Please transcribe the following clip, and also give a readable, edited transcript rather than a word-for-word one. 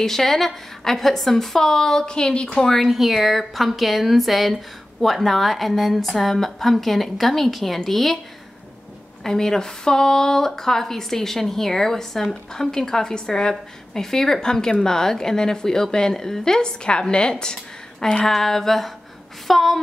I put some fall candy corn here, pumpkins and whatnot, and then some pumpkin gummy candy. I made a fall coffee station here with some pumpkin coffee syrup, my favorite pumpkin mug, and then if we open this cabinet, I have fall